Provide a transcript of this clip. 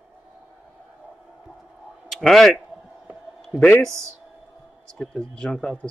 All right, base. Let's get this junk off the